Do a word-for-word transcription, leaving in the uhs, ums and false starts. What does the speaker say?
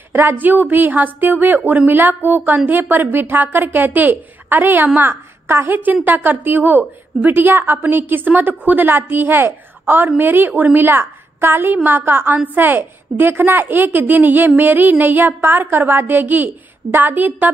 राजीव भी हंसते हुए उर्मिला को कंधे पर बिठाकर कहते, अरे अम्मा काहे चिंता करती हो, बिटिया अपनी किस्मत खुद लाती है और मेरी उर्मिला काली माँ का अंश है, देखना एक दिन ये मेरी नैया पार करवा देगी। दादी तब।